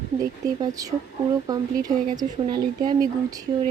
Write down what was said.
দেখতেই পাচ্ছ পুরো কমপ্লিট হয়ে গেছে সোনালিতে। আমি গুছিয়েও।